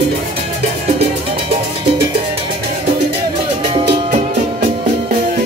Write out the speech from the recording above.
(no speech)